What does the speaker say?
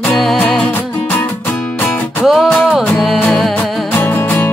ね。Oh ね。